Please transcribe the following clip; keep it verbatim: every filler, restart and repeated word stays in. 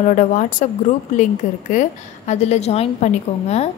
நம்மளோட WhatsApp group link இருக்குது, அதில் ஜாயின் பண்ணிக்கோங்க.